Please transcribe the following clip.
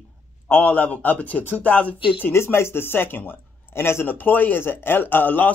All of them up until 2015. This makes the second one. And as an employee, as a law